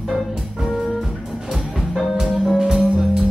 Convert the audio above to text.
(no speech)